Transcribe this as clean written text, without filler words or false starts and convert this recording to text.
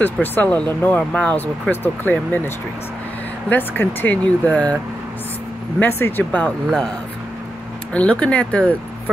This is Priscilla Lenora Miles with Crystal Clear Ministries. Let's continue the message about love. And looking at the